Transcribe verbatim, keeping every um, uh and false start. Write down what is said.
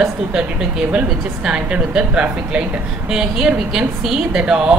S two thirty-two cable which is connected with the traffic light. Uh, here we can see that all.